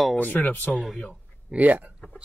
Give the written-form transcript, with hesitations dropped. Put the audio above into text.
Straight up solo heel. Yeah.